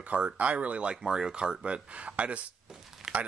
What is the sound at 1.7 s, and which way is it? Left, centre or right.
Speech, right.